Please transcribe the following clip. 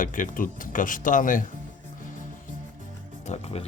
Так як тут каштани. Так.